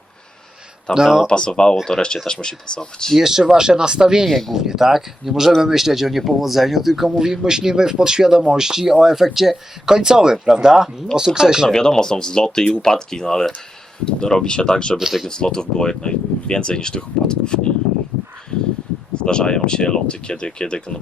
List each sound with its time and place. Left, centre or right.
0.9 s speech: left
3.2 s speech: centre
4.3 s speech: centre
4.5 s speech: centre
11.7 s speech: centre
19.1 s speech: left